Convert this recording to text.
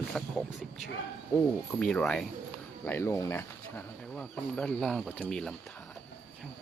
สัก60เชือกโอ้ก็มีหลายหลายโรงนะแต่ว่าข้างด้านล่างก็จะมีลำธาร